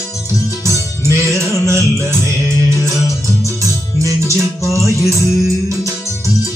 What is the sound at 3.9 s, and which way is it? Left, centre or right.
Music, right.